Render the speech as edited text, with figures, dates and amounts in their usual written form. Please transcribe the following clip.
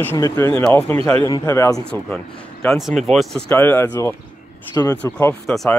Mitteln in der Hoffnung, mich halt in den Perversen zu können. Ganze mit Voice to Skull, also Stimme zu Kopf, das heißt,